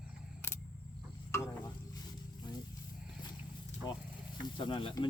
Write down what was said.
อะไรวะ ไม่ พอ มันสำนั่นแหละมัน